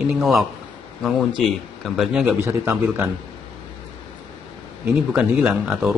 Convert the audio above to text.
Ini ngelock, mengunci, gambarnya nggak bisa ditampilkan. Ini bukan hilang atau